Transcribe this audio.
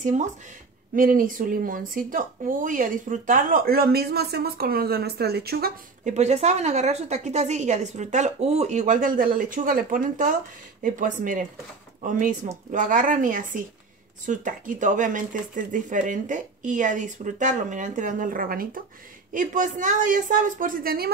Miren, y su limoncito, uy, a disfrutarlo. Lo mismo hacemos con los de nuestra lechuga. Y pues ya saben, agarrar su taquito así y a disfrutarlo. Igual del de la lechuga, le ponen todo. Y pues miren, lo mismo, lo agarran y así. Su taquito, obviamente este es diferente. Y a disfrutarlo, miren, tirando el rabanito. Y pues nada, ya sabes, por si te animas.